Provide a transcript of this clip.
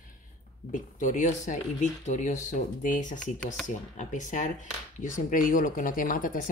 Victoriosa y victorioso de esa situación. A pesar, yo siempre digo, lo que no te mata te hace